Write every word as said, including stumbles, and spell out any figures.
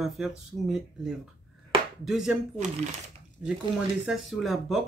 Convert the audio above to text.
Va faire sous mes lèvres. Deuxième produit, j'ai commandé ça sur la box.